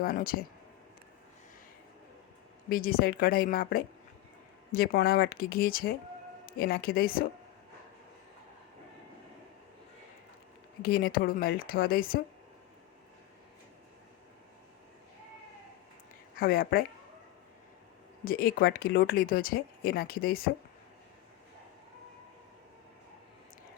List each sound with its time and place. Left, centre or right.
0.0 s speech: left
2.6 s speech: left
10.8 s speech: left
16.4 s speech: left
18.3 s speech: left